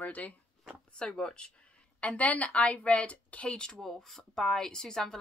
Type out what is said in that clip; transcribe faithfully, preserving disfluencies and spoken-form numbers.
Already. So much. And then I read Caged Wolf by Suzanne.